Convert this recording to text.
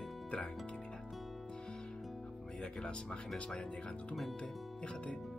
Tranquilidad. A medida que las imágenes vayan llegando a tu mente, déjate